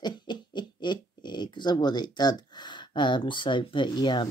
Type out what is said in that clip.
Because I want it done. But yeah,